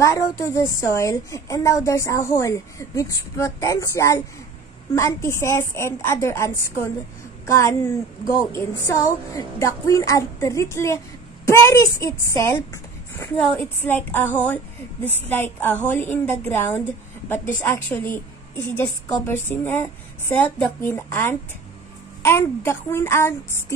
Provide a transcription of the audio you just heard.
Burrow to the soil, and now there's a hole which potential mantises and other ants can go in. So the queen ant really buries itself. So it's like a hole, this like a hole in the ground, but this actually, she just covers in herself, the queen ant. And the queen ant